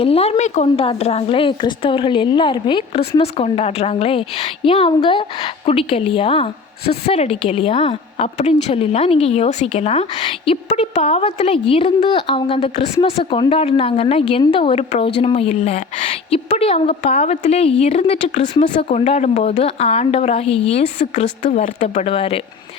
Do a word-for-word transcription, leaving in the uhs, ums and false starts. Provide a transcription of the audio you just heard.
எல்லாருமே கொண்டாடுறாங்களே, கிறிஸ்தவர்கள் எல்லாருமே கிறிஸ்மஸ் கொண்டாடுறாங்களே, ஏன் அவங்க குடிக்கலையா, சிஸ்ஸர் அடிக்கலையா அப்படின்னு சொல்லிலாம் நீங்கள் யோசிக்கலாம். இப்படி பாவத்தில் இருந்து அவங்க அந்த கிறிஸ்மஸை கொண்டாடினாங்கன்னா எந்த ஒரு பிரயோஜனமும் இல்லை. இப்படி அவங்க பாவத்திலே இருந்துட்டு கிறிஸ்மஸை கொண்டாடும் போது ஆண்டவராகிய இயேசு கிறிஸ்து வருத்தப்படுவார்.